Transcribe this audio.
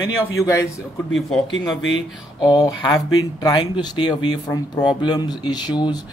Many of you guys could be walking away or have been trying to stay away from problems, issues.